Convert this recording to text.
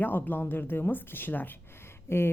Adlandırdığımız kişiler.